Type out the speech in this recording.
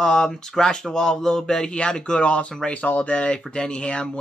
Scratched the wall a little bit. He had a good, awesome race all day for Denny Hamlin.